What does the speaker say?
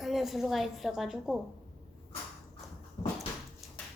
안에 들어가 있어가지고.